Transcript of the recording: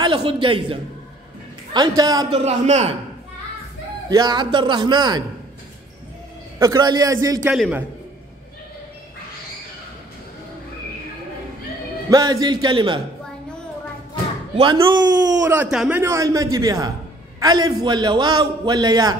تعال خد جايزة. أنت يا عبد الرحمن، يا عبد الرحمن اقرأ لي هذه الكلمة. ما هذه الكلمة؟ ونورة. ونورة. ما نوع المد بها؟ ألف ولا واو ولا ياء؟